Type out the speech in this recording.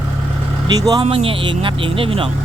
ดีกว่าเฮามาแงะเองงัดเองได้พี่น้อง